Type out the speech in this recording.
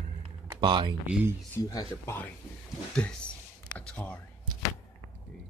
Buying these, you had to buy this Atari.